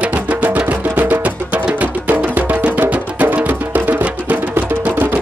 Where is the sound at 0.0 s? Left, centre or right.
Right.